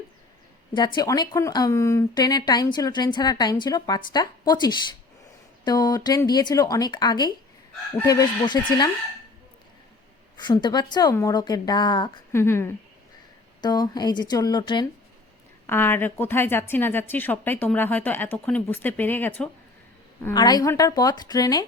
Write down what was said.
যাচ্ছি অনেকক্ষণ, ট্রেনের টাইম ছিল, ট্রেন ছাড়ার টাইম ছিল 5:25। তো ট্রেন দিয়েছিল অনেক আগেই, উঠে বেশ বসেছিলাম। শুনতে পাচ্ছ মোরকের ডাক? হুম। তো এই যে চললো ট্রেন। আর কোথায় যাচ্ছি না যাচ্ছি সবটাই তোমরা হয়তো এতক্ষণে বুঝতে পেরে গেছো। 2.5 ঘন্টার পথ ট্রেনে।